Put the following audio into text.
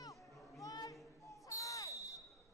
1, time.